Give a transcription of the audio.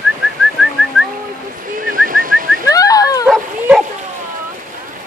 No!